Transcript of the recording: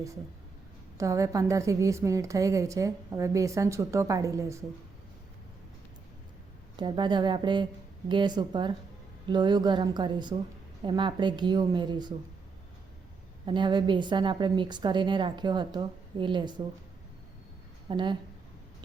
તો હવે 15થી 20 મિનિટ થઈ ગઈ છે. હવે બેસન છૂટો પાડી લેશું. ત્યારબાદ હવે આપણે ગેસ ઉપર લોયું ગરમ કરીશું. એમાં આપણે ઘી ઉમેરીશું અને હવે બેસન આપણે મિક્સ કરીને રાખ્યો હતો એ લેશું અને.